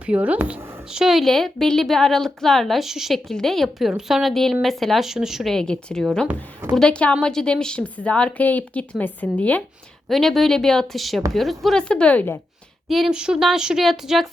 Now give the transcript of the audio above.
Yapıyoruz. Şöyle belli bir aralıklarla şu şekilde yapıyorum. Sonra diyelim mesela şunu şuraya getiriyorum. Buradaki amacı demiştim size, arkaya ip gitmesin diye. Öne böyle bir atış yapıyoruz. Burası böyle. Diyelim şuradan şuraya atacak.